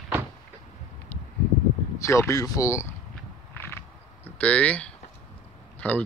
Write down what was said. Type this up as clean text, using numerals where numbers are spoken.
See how beautiful the day. Time.